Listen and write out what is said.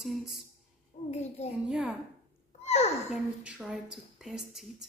And yeah, let me try to test it.